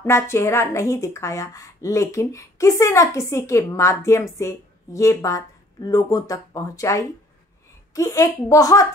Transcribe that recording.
अपना चेहरा नहीं दिखाया, लेकिन किसी न किसी के माध्यम से ये बात लोगों तक पहुंचाई कि एक बहुत।